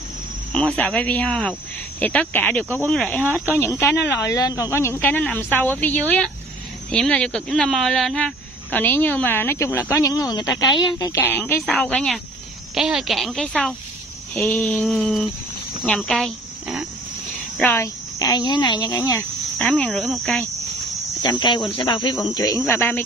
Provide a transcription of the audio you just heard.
Không có sợ phải bị ho hụt. Thì tất cả đều có quấn rễ hết, có những cái nó lòi lên, còn có những cái nó nằm sâu ở phía dưới á, thì chúng ta vô cực chúng ta moi lên ha. Còn nếu như mà nói chung là có những người người ta cấy á, cái cạn cái sâu cả nhà, cái hơi cạn cái sâu thì nhầm cây đó. Rồi cây như thế này nha cả nhà, 8.500 một cây, 100 cây Quỳnh sẽ bao phí vận chuyển và 30.